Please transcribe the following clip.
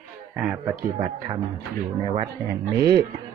ปฏิบัติธรรมอยู่ในวัดแห่งนี้